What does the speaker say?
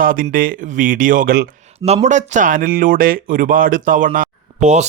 ഉസ്താദിന്റെ വീഡിയോകൾ നമ്മുടെ ചാനലിലൂടെ ഒരുപാട് തവണ പോസ്റ്റ്.